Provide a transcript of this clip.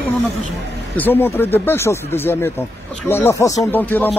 On en a besoin. Ils ont montré de belles choses في deuxième mi-temps. La façon dont il a.